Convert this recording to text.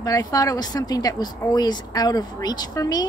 But I thought it was something that was always out of reach for me.